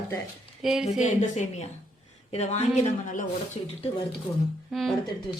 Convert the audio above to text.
சரி. இந்த சேமியா இதை வாங்கி நம்ம நல்லா உடச்சி விட்டுட்டு வறுத்துக்கணும். வறுத்து எடுத்து.